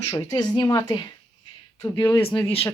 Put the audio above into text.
Що, йти знімати ту білизну вішати.